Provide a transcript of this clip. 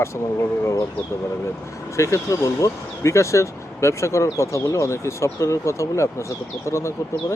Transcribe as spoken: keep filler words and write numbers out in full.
পার্সোনালভাবে ব্যবহার করতে পারবেন। সেক্ষেত্রে বলবো, বিকাশের ব্যবসা করার কথা বলে অনেকে সফটওয়্যারের কথা বলে আপনার সাথে প্রতারণা করতে পারে।